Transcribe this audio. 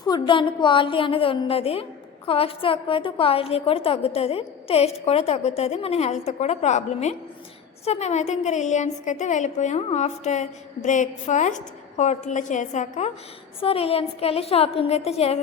Food and quality అనేది ఉండదు. Cost తక్కువ అయితే క్వాలిటీ కూడా తగ్గుతుంది, టేస్ట్ కూడా తగ్గుతుంది, మన హెల్త్ కూడా ప్రాబ్లమే. సో మేమైతే ఇంకా రిలయన్స్కి అయితే వెళ్ళిపోయాం ఆఫ్టర్ బ్రేక్ఫాస్ట్ హోటల్లో చేశాక. సో రిలయన్స్కి వెళ్ళి షాపింగ్ అయితే.